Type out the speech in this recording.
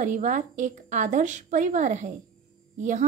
परिवार एक आदर्श परिवार है। यहाँ।